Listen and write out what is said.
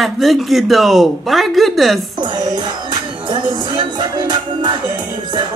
Thinking though? My goodness.